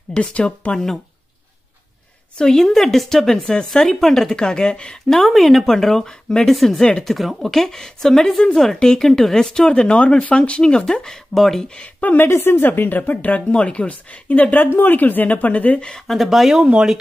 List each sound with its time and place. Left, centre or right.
0.1 s speech: left
2.3 s speech: centre
5.1 s speech: centre
7.2 s speech: centre
11.3 s speech: centre
11.8 s speech: left
12.2 s speech: left
16.1 s speech: centre